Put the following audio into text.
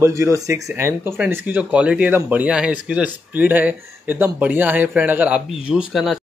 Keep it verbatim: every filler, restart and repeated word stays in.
Zero six N. तो friend इसकी जो क्वालिटी एकदम बढ़िया है, इसकी जो स्पीड है एकदम बढ़िया है। फ्रेंड अगर आप भी यूज़ करना।